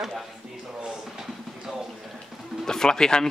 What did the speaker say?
The flappy hand.